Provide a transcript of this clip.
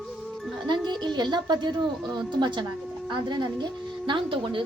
ನನಗೆ ಇಲ್ಲಿ ಎಲ್ಲ ಪದ್ಯನೂ ತುಂಬ ಚೆನ್ನಾಗಿದೆ. ಆದರೆ ನನಗೆ ನಾನು ತೊಗೊಂಡಿರೋದು.